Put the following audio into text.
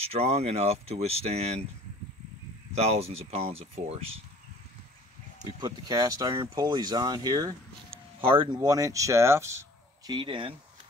Strong enough to withstand thousands of pounds of force. We put the cast iron pulleys on here, hardened 1-inch shafts, keyed in.